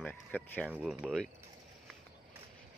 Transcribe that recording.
Này, khách sạn Vườn Bưởi.